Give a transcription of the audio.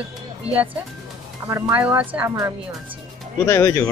আছে, আমার মায়ও আছে, আমিও আছি। কোথায় হয়েছে?